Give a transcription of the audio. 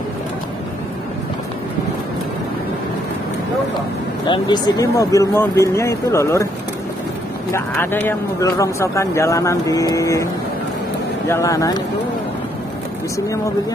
Dan di sini mobil-mobilnya itu loh lur, nggak ada yang mobil rongsokan jalanan di jalanan itu. Di sini mobilnya.